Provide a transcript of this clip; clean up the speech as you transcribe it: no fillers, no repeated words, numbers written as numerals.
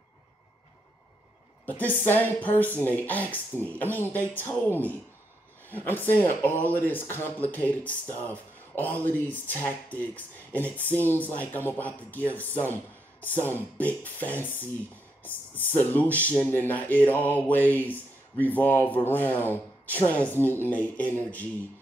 But this same person, they asked me, I mean, they told me, I'm saying all of this complicated stuff, all of these tactics, and it seems like I'm about to give some big fancy solution, and it always revolve around transmuting their energy.